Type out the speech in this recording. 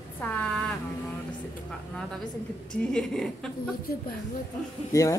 Sa ngono terus ditukokno, tapi sing gedhe. Lucu banget. Iya, Mas.